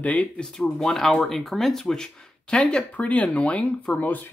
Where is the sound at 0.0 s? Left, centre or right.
Left.